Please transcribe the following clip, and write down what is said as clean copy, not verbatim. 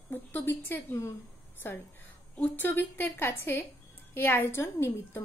উচ্চবিত্তের কাছে এই আয়োজন নিমিত্ত।